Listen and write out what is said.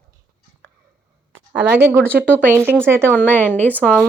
అలాగే గుడి చుట్టూ పెయింటింగ్స్ అయితే ఉన్నాయండి. స్వామి.